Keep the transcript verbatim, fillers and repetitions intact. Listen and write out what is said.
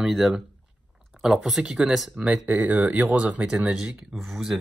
Formidable. Alors pour ceux qui connaissent euh, Heroes of Might and Magic, vous avez